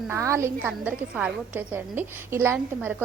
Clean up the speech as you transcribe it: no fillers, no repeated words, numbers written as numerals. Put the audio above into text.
నా లింక్ అందరికీ ఫార్వర్డ్ చేసేయండి. ఇలాంటి మరికొ.